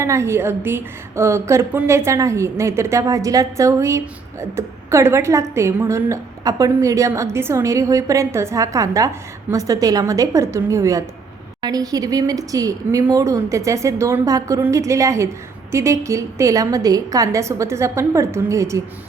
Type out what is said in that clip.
नाही, अगदी करपून द्यायचा नाही, नाहीतर त्या भाजीला चवही कडवट लागते. म्हणून आपण मीडियम अगदी सोनेरी होईपर्यंतच हा कांदा मस्त तेलामध्ये परतून घेऊयात. आणि हिरवी मिरची मी मोडून त्याचे असे दोन भाग करून घेतलेले आहेत, ती देखील तेलामध्ये कांद्यासोबतच आपण परतून घ्यायची.